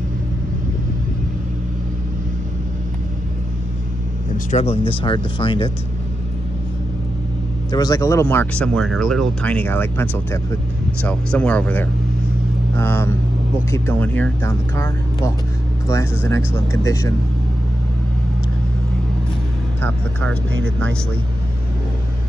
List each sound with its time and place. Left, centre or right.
4.5 s speech: left
7.7 s speech: centre
19.8 s speech: centre